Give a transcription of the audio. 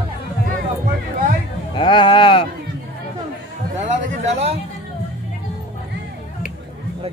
হ্যাঁ হ্যাঁ। জ্বালা দেখি জ্বালা।